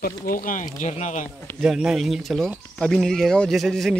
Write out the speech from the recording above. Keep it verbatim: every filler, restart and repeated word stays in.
पर वो कहाँ है झरना, कहाँ है? झरना यहीं है, चलो अभी नहीं दिखेगा वो, जैसे जैसे।